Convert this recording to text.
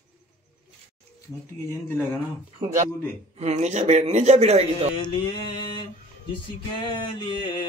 ଟିକେ ଯେମିତି ଲାଗେ ନା ଗୋଟେ। ନିଜେ ଭିଡ଼ ଗୀତ। लिए जिसके लिए।